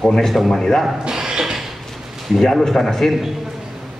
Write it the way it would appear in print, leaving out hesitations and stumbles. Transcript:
Con esta humanidad. Y ya lo están haciendo.